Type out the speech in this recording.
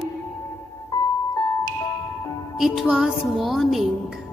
It was morning.